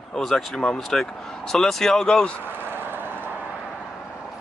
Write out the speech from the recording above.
It was actually my mistake. So let's see how it goes.